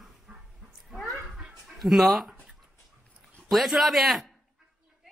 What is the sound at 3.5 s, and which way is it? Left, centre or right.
Speech, centre.